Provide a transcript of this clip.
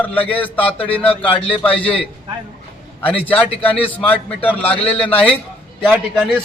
लगेच तातडीनं काढले पाहिजे आणि ज्या ठिकाणी स्मार्ट मीटर लागलेले नाहीत त्या ठिकाणी.